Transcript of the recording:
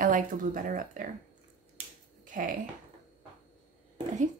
I like the blue better up there. Okay. I think